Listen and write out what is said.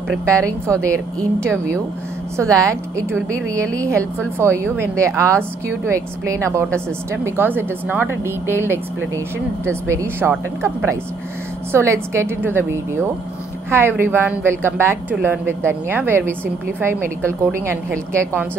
Preparing for their interview, so that it will be really helpful for you when they ask you to explain about a system, because it is not a detailed explanation, it is very short and comprised. So let's get into the video. Hi everyone, welcome back to Learn with Dhanya, where we simplify medical coding and healthcare concepts.